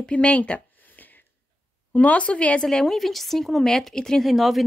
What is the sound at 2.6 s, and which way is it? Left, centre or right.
Speech, centre.